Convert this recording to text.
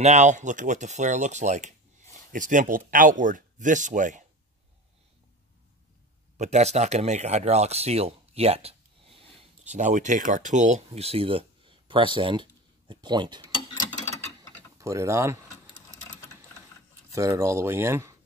Now, look at what the flare looks like. It's dimpled outward this way. But that's not going to make a hydraulic seal yet. So now we take our tool, you see the press end, and point. Put it on, thread it all the way in.